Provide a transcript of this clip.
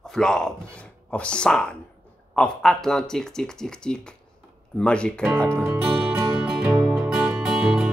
Of love, of sun, of Atlantic, tick, tick, tick, magical Atlantic.